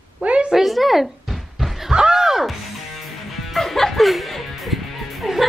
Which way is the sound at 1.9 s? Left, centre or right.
Right.